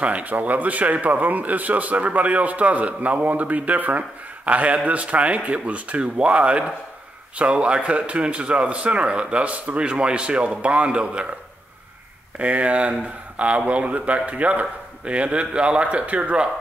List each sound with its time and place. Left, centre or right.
0.0 s a man's voice: right
12.4 s speech: right